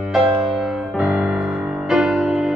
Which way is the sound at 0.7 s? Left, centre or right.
Centre.